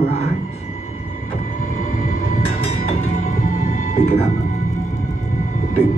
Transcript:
Eyes. Pick it up. Pick.